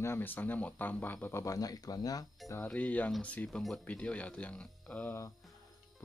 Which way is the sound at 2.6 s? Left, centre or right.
Left.